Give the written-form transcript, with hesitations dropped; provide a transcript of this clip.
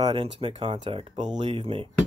Intimate contact, believe me.